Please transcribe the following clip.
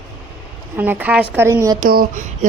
અને ખાસ કરીને તો.